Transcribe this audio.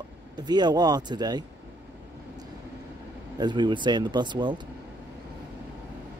VOR today, as we would say in the bus world.